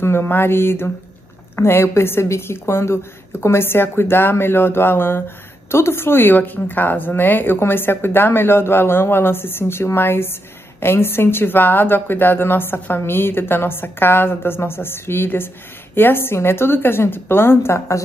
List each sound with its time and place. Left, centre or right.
0.0 s a woman's voice: left